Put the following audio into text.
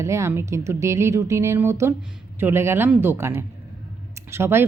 আমি কিন্তু ডেলি রুটিনের মতন চলে গেলাম দোকানে। সবাই।